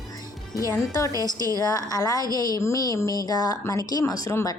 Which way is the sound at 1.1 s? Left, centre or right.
Right.